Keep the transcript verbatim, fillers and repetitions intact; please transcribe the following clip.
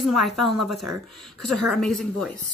Why I fell in love with her, because of her amazing voice.